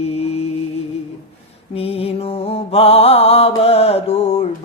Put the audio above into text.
ನೀನು ಭಾವದೋಳ್.